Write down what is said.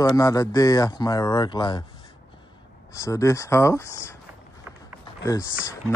Another day of my work life. So this house is